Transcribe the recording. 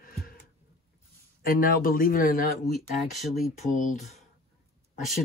And now, believe it or not, we actually pulled... I should